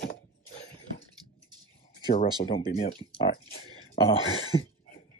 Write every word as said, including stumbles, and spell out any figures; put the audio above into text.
If you're a wrestler, don't beat me up. All right. Uh,